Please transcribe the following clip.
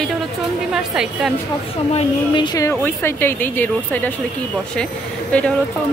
এটা হলো চন্দ্রিমার সাইডটা। আমি সবসময় নূর মেনশনের ওই সাইডটাই দিই, যে রোড সাইডে আসলে কি বসে। তো এটা হলো